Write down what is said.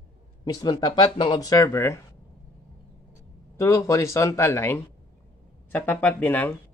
Mismong tapat ng observer through horizontal line sa tapat din ng